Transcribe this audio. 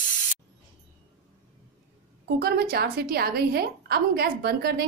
Cooker में 4 सीटी आ गई है। अब हम गैस बंद कर देंगे।